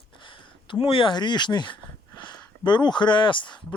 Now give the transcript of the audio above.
Тому я грішний, беру хрест.